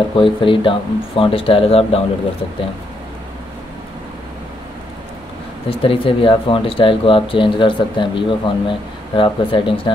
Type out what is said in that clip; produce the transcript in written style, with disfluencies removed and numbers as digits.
कोई free font style है तो आप डाउनलोड कर सकते हैं। तो इस तरीके से भी आप फ़ॉन्ट स्टाइल को आप चेंज कर सकते हैं वीवो फ़ोन में। अगर आपको सेटिंग्स ना।